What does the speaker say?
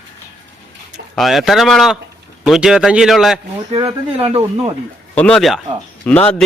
ആ, എത്ര വേണോ? 175 കിലോ ഉള്ളേ. 175 കിലോണ്ട് ഒന്ന് മതി. ഒന്ന് മതിയാ? എന്നാ.